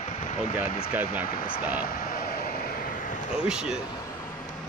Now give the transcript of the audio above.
Oh god, this guy's not gonna stop. Oh shit.